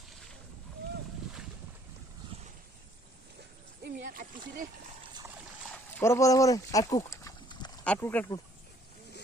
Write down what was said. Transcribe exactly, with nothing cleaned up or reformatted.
এই মিয়া আটকেছি রে। পরে পরে পরে আটকুক আটকুক আটকুক।